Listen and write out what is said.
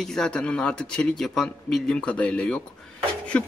Zaten onu artık çelik yapan bildiğim kadarıyla yok. Şu